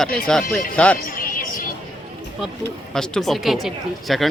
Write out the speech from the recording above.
Sir sir. పప్పు. First పప్పు. Chutney. Second.